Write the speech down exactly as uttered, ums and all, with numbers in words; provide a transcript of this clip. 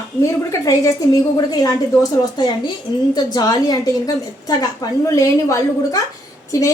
మీరు కూడా ట్రై చేస్తే మీకు కూడా ఇలాంటి దోశలు వస్తాయండి. ఇంత జాలి అంటే కనుక మెత్తగా పన్ను లేని వాళ్ళు కూడా తినే.